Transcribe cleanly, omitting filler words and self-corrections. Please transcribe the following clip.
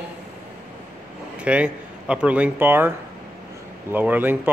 Okay, upper link bar, lower link bar.